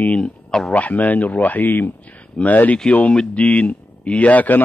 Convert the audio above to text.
الرحمن الرحيم، مالك يوم الدين، إياك.